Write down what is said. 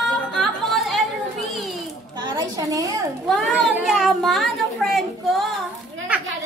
Apple and Ruby. Taray, Chanel. Wow, ang yaman ng friend ko.